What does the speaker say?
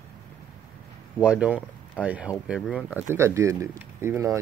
Why don't I help everyone? I think I did, dude. Even though I